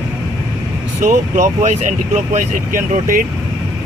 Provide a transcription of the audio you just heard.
So clockwise, anti-clockwise it can rotate.